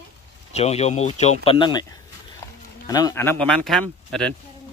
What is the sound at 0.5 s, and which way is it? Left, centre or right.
Speech, left.